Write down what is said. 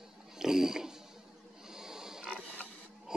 Dann.